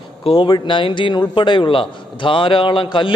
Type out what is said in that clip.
COVID-19 ഉൾപ്പെടെയുള്ള ധാരാളം.